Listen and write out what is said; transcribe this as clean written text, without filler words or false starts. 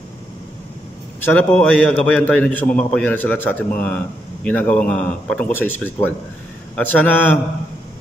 Sana po ay gabayan tayo ng Diyos sa mga makapangyarihan sa lahat sa ating mga ginagawang patungkol sa spiritual. At sana